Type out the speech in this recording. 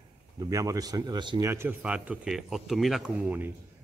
Dobbiamo rassegnarci al fatto che 8.000 comuni,